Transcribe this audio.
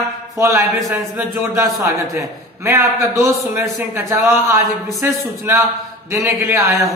For library science में जोरदार स्वागत है। मैं आपका दोस्त सुमेर सिंह कछावा आज एक विशेष सूचना देने के लिए आया हूं।